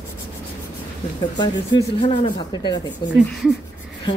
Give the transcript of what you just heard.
벽발을 슬슬 하나하나 바꿀 때가 됐군요.